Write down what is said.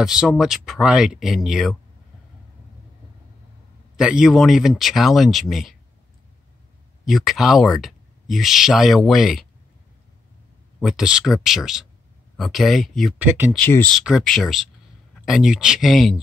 Have so much pride in you that you won't even challenge me. You coward. You shy away with the scriptures. Okay? You pick and choose scriptures and you change.